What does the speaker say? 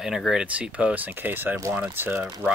Integrated seat post in case I wanted to